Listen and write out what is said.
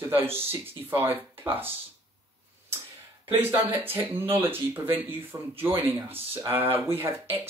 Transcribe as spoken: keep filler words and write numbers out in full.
To those sixty-five plus. Please don't let technology prevent you from joining us. Uh, we have